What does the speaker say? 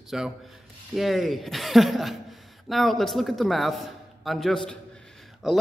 So, yay. Now let's look at the math on just